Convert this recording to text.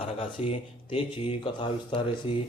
धारकासी तेची कथा विस्तारेसी.